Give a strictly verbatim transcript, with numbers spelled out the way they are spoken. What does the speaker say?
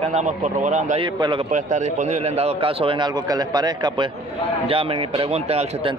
Andamos corroborando ahí, pues lo que puede estar disponible. En dado caso ven algo que les parezca, pues llamen y pregunten al setenta.